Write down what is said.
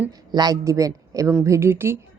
Like দিবেন এবং ভিডিওটি।